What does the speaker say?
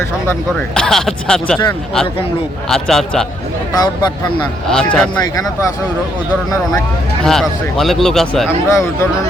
সন্ধান করে। আচ্ছা আচ্ছা। বুঝছেন, ওরকম লোক। আচ্ছা আচ্ছা। টাউট বাটপার না। আচ্ছা। শিকার না, এখানে তো আছে ওই ধরনের অনেক লোক আছে। অনেক লোক আছে। আমরা ওই ধরনের।